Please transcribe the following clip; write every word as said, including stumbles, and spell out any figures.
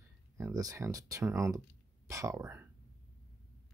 And this hand to turn on the power.